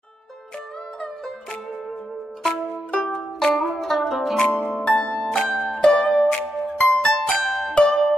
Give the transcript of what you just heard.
(no speech)